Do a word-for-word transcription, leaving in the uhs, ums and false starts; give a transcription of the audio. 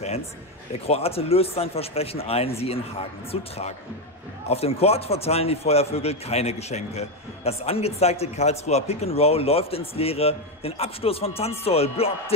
Fans. Der Kroate löst sein Versprechen ein, sie in Hagen zu tragen. Auf dem Court verteilen die Feuervögel keine Geschenke. Das angezeigte Karlsruher Pick and Roll läuft ins Leere. Den Abschluss von Tunstall blockt.